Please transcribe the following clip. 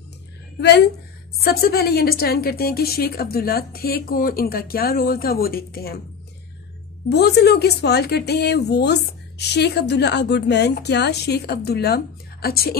Well, सबसे पहले ये अंडरस्टैंड करते हैं कि शेख अब्दुल्ला थे कौन, इनका क्या रोल था, वो देखते हैं। बहुत से लोग ये सवाल करते हैं, was Sheikh Abdullah a good man? क्या शेख अब्दुल्ला अच्छे